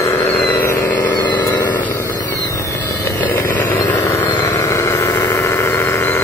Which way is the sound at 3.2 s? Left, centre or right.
Left.